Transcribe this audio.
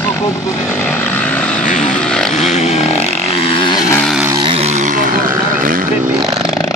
Колкото не.